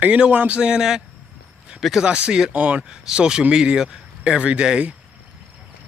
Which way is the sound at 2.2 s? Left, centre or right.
Centre.